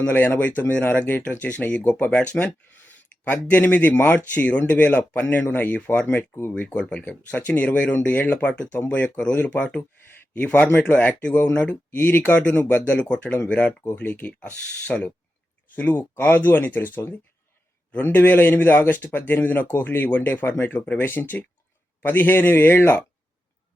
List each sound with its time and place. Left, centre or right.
0.0 s speech: left
11.9 s speech: left
12.2 s speech: centre